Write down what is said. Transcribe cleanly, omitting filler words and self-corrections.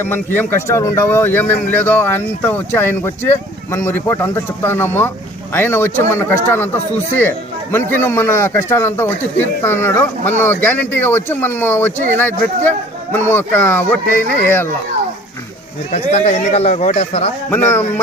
మనకి ఏం కష్టాలు ఉండవో, ఏమేం లేదో అంతా వచ్చి ఆయనకు వచ్చి మనము రిపోర్ట్ అంతా చెప్తున్నాము. ఆయన వచ్చి మన కష్టాలంతా చూసి మనకి మన కష్టాలంతా వచ్చి తీరుతున్నాడు. మనం గ్యారంటీగా వచ్చి మనము వచ్చి ఇనాయత్ పెట్టి మనము ఓటు వేయాల. మీరు ఖచ్చితంగా ఎన్నికల్లో ఓటేస్తారా? మన.